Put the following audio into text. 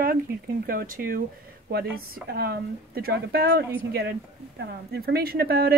You can go to what is the drug about, you can get information about it.